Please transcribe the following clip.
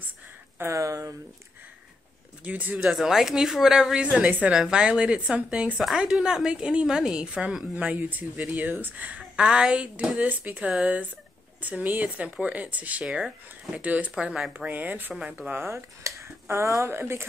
YouTube doesn't like me for whatever reason. They said I violated something, so I do not make any money from my YouTube videos. I do this because to me it's important to share. I do it as part of my brand for my blog, and because